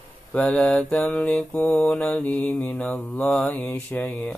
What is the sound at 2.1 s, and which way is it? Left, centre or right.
Mantra, left.